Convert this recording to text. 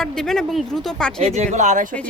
দিবেন এবং দ্রুত পাঠিয়ে দিবেন। এই যে এগুলো 250।